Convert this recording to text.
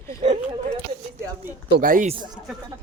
তো গাইস।